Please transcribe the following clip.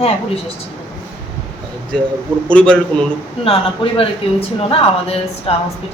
হ্যাঁ, পুলিশ এসেছিল। যে ওর পরিবারের কোনো লোক? না না, পরিবারের কেউ ছিল না, আমাদের স্টাফ হসপিটাল।